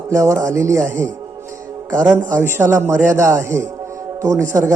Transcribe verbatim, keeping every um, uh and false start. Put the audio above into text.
आपल्यावर आलेली आहे, कारण आयुष्याला मर्यादा आहे. तो निसर्ग.